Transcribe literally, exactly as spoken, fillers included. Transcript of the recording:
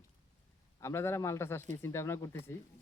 আমরা যারা মালটা চাষ নিয়ে চিন্তা ভাবনা করতেছি।